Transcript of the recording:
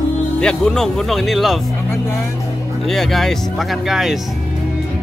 Dia gunung, gunung ini love. Makan guys. Iya guys, makan guys.